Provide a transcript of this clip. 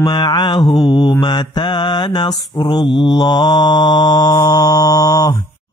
معه متى نصر الله.